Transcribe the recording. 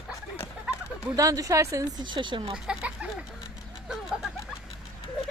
Buradan düşerseniz hiç şaşırmam.